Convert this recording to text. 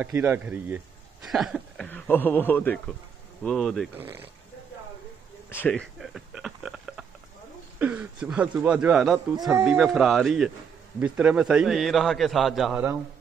रखी रख रही है। वो देखो, वो देखो। सुबह सुबह जो है ना तू सर्दी में फरा रही है, बिस्तरे में सही नहीं। रहा के साथ जा रहा हूँ।